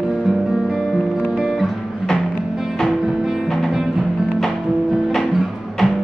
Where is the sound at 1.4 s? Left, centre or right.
Centre.